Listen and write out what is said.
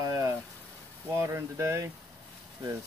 Watering today. The